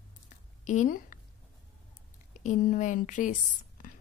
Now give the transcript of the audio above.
In inventories.